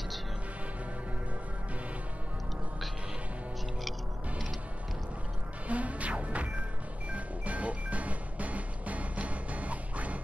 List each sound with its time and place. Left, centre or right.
5.7 s music: right